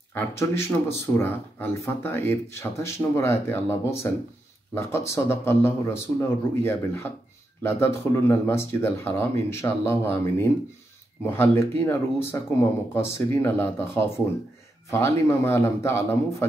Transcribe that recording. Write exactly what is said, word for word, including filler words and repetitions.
আটচল্লিশ নম্বর সূরা আল ফাতা এর সাতাশ নম্বর আয়াতে আল্লাহ বলছেন, লাকাদ সাদাকাল্লাহু রাসূলাহু রুইয়া বিল হক লা তাদখুলুন্নাল মাসজিদাল হারাম ইনশাআল্লাহু আমিনিন মুহাল্লিকিনা রুউসাকুম ওয়া মুকাসসিরিনা লা তাখাফুন ফাআলিমা মা লাম তা'লামু।